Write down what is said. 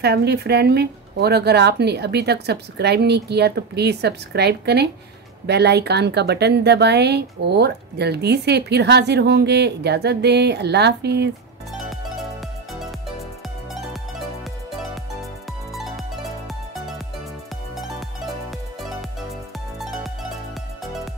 Family friend में। और अगर आपने अभी तक सब्सक्राइब नहीं किया तो प्लीज़ सब्सक्राइब करें, बेल आइकन का बटन दबाएं और जल्दी से फिर हाजिर होंगे। इजाज़त दें, अल्लाह हाफिज़।